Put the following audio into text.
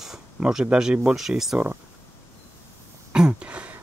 Может, даже и больше, и 40.